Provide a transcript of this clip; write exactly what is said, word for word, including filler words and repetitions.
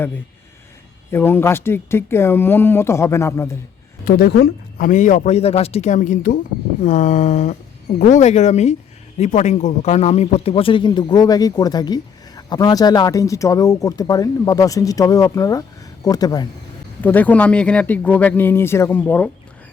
যাবে এবং গাছটি ঠিক মন মতো হবে না আপনাদের। তো দেখুন, আমি এই অপরাজিতা গাছটিকে আমি কিন্তু গ্রো ব্যাগের আমি রিপোর্টিং করব, কারণ আমি প্রত্যেক বছরই কিন্তু গ্রো ব্যাগেই করে থাকি। আপনারা চাইলে আট ইঞ্চি টবেও করতে পারেন বা দশ ইঞ্চি টবেও আপনারা করতে পারেন। তো দেখুন, আমি এখানে একটি গ্রো ব্যাগ নিয়ে নিয়েছি এরকম বড়।